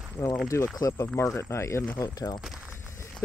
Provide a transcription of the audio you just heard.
Well, I'll do a clip of Margaret and I in the hotel.